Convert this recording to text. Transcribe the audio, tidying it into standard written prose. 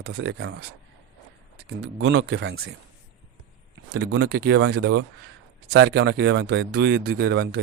আছে, এখানেও আছে, কিন্তু গুণককে ভাঙছি। তাহলে গুণককে কীভাবে ভাঙছি দেখো, 4কে আমরা কীভাবে ভাঙতে পারি? 2 2 করে ভাঙতে পারি।